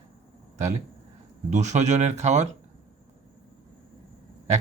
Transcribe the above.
তাহলে 200 জনের খাবার।